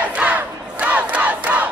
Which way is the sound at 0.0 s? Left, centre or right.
Centre.